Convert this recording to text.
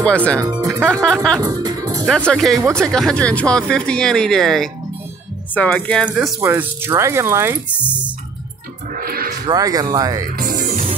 Wasn't. That's okay. We'll take 112.50 any day. So again, this was Dragon Lights. Dragon Lights.